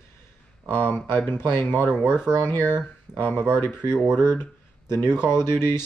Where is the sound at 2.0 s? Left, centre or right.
Centre.